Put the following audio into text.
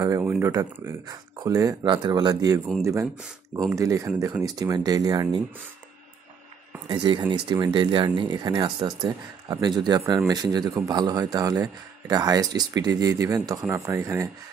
উইন্ডোটা খুলে রাতের বেলা দিয়ে ঘুম দিবেন। ঘুম দিলে এখানে দেখুন estimate daily earning, এই যে এখানে estimate daily earning. এখানে আস্তে আস্তে আপনি যদি আপনার মেশিন যদি খুব ভালো হয় তাহলে এটা হাইয়েস্ট স্পিডে দিয়ে দিবেন, তখন আপনার এখানে।